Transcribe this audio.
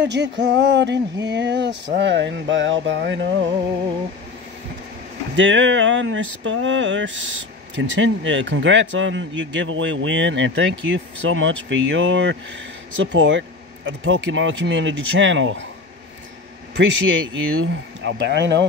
Energy card in here, signed by Albino. Dear Henri Sparse, congrats on your giveaway win, and thank you so much for your support of the Pokemon Community Channel. Appreciate you, Albino.